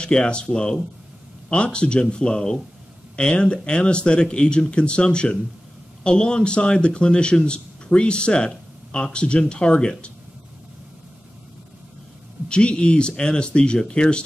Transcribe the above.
Gas flow, oxygen flow, and anesthetic agent consumption alongside the clinician's preset oxygen target. GE's Anesthesia Care